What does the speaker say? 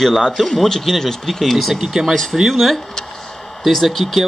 Gelado, tem um monte aqui, né, João? Explica aí. Esse aqui que é mais frio, né? Tem esse aqui que é